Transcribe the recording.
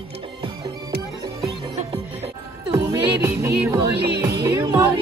तू मेरी नी होली।